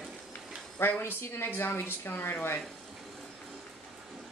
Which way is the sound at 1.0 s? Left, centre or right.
Left.